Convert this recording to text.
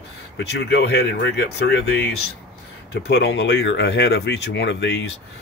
But you would go ahead and rig up 3 of these to put on the leader ahead of each one of these.